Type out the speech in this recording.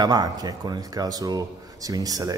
Avanti, ecco, nel caso si venisse eletti.